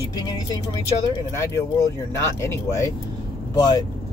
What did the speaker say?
Keeping anything from each other. In an ideal world, you're not anyway, but